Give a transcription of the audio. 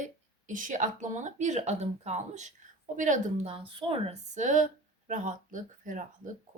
İşi atlamana bir adım kalmış. O bir adımdan sonrası rahatlık, ferahlık,